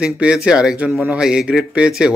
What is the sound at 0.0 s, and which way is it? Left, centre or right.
Speech, centre.